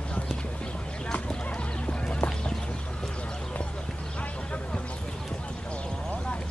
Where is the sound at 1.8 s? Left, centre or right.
Left.